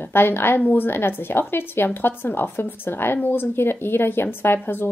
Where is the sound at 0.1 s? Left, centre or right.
Left.